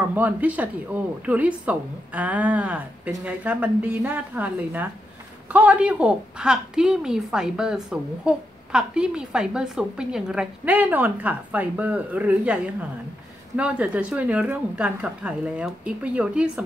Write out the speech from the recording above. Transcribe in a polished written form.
ลมอนพิสตาชิโอถั่วลิสงเป็นไงคะมันดีน่าทานเลยนะ ข้อที่ 6 ผักที่มีไฟเบอร์สูง 6 ผักที่มีไฟเบอร์สูงเป็นอย่างไร แน่นอนค่ะไฟเบอร์หรือใยอาหาร นอกจากจะช่วยในเรื่องของการขับถ่ายแล้ว อีกประโยชน์ที่สำ